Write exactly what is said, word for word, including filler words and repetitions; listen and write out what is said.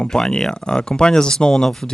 Компанія. А Компанія заснована в